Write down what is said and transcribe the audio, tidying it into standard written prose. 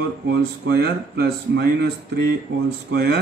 Whole square plus minus 3 whole square.